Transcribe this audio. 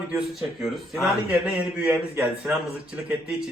Videosu çekiyoruz. Sinan'ın yerine yeni bir üyemiz geldi. Sinan mızıkçılık ettiği için.